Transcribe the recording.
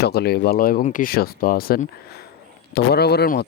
সকলে ভালো এবং কি সুস্থ আছেন। তো বরাবরের মতো।